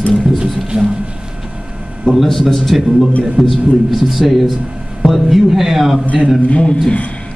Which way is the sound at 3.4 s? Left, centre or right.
Centre.